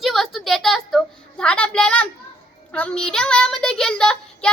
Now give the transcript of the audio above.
वस्तू देत असतो. झाड आपल्याला मीडियम वयामध्ये गेलं की.